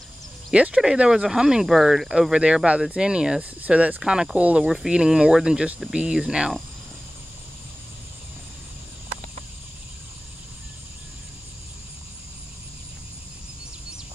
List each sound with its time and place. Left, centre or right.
0.5 s speech: right
1.0 s speech: centre
2.3 s speech: right
3.6 s speech: right
4.0 s speech: centre